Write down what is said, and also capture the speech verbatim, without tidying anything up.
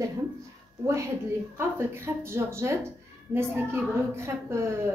درهم. واحد اللي بقى في ال crêpe georgette، الناس اللي كيبغيو كريب.